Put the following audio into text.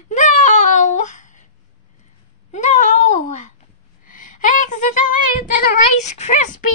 No! No! I accidentally did a Rice Krispie!